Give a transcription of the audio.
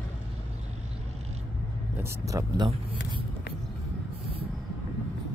Let's drop down.